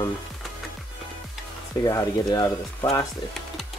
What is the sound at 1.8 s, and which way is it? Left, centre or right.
Speech, centre.